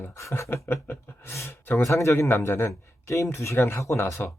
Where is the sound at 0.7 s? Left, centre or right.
Left.